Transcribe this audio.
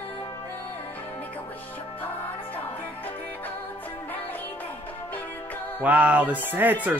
Wow, the sets are